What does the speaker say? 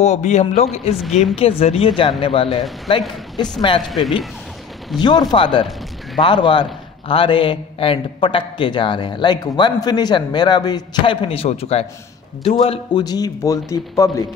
अभी हम लोग इस गेम के ज़रिए जानने वाले हैं। लाइक इस मैच पे भी your father बार बार आ रहे हैं एंड पटक के जा रहे हैं। Like 1 finish and मेरा भी 6 फिनिश हो चुका है। डुअल उजी बोलती पब्लिक।